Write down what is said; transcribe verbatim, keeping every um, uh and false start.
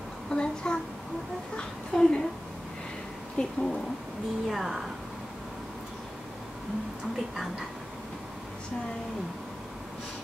โอลช่างโอลช่าง โทษนะ ติดหู ดีอ่ะ อืมต้องติดตามละ ใช่